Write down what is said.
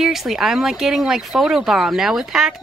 Seriously, I'm like getting like photobomb now with Pac.